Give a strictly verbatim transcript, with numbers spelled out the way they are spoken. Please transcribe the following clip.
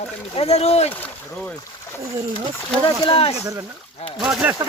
এই যে রুই, এই যে গ্লাস। ধরবেন না। গ্লাসটা।